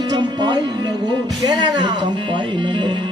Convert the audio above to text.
চম্পাই নগর। কেন না? চম্পাই নগর।